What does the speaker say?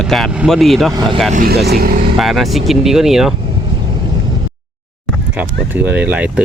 อากาศบ่ดีเนาะอากาศดีก็สิปลาน่าสิกินดีก็นี่เนาะ ครับก็ถือว่าได้หลายเติบ